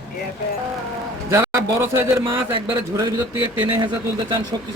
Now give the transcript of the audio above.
যারা বড় সাইজের মাছ একবারে ঝোরের ভিতর থেকে টেনে হেঁচা তুলতে চান, শক্তি।